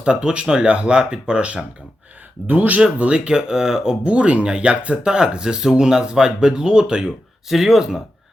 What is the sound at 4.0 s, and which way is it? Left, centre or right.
Speech, right.